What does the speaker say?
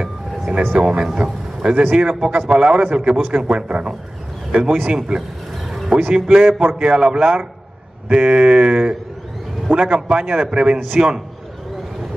En este momento. Es decir, en pocas palabras, el que busca encuentra, ¿no? Es muy simple. Muy simple porque al hablar de una campaña de prevención.